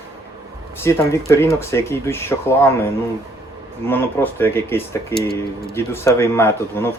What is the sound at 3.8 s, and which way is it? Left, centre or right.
Speech, centre.